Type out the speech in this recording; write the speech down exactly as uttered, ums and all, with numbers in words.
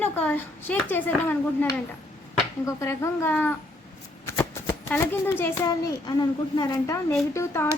ఒక షేక్ చేసేద్దాం అనుకుంటున్నారంట. ఇంకొక రకంగా తలకిందులు చేసేయాలి అని అనుకుంటున్నారంట. Negative thoughts.